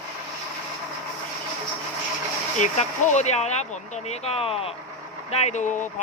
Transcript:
อีกสักครู่เดียวนะครับผมตัวนี้ก็ได้ดูพ